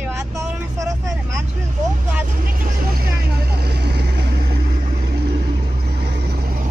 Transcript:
વાતાવરણ સરસ છે ને, માછલી બહુ. આ કેટલી બધી મોટી રાણી હોય.